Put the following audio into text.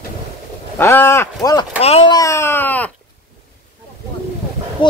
Ah, walah, alah.